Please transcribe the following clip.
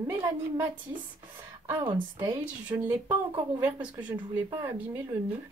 Mélanie Mathis à OnStage. Je ne l'ai pas encore ouvert parce que je ne voulais pas abîmer le nœud.